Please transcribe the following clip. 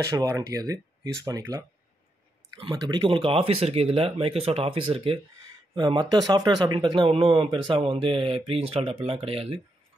Warranty அது use பண்ணிக்கலாம். மற்றபடிக்கு உங்களுக்கு ஆஃபீஸ் இருக்குது, இதில் மைக்ரோசாஃப்ட் ஆஃபீஸ் இருக்குது. மற்ற சாஃப்ட்வேர்ஸ் அப்படின்னு பார்த்தீங்கன்னா ஒன்றும் பெருசாக அவங்க வந்து ப்ரீ இன்ஸ்டால்டு அப்படிலாம் கிடையாது.